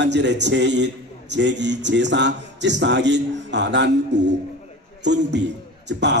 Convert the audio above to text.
咱这个初一、初二、初三这3日啊，咱有准备100。